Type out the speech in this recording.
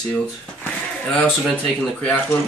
Sealed. And I also been taking the Kre-Alkalyn.